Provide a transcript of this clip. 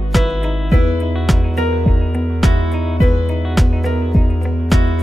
(no speech)